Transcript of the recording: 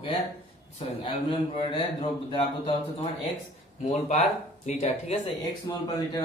Sorry, aluminium ক্লোরাইডের দ্রাব্যতা হচ্ছে তোমার x mole per litre, ঠিক আছে? X mole per litre.